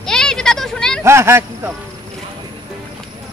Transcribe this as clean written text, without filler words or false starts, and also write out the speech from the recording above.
এই যে দাদু শুনেন। হ্যাঁ হ্যাঁ কি?